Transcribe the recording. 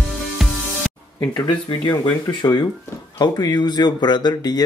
In today's video, I'm going to show you how to use your Brother DS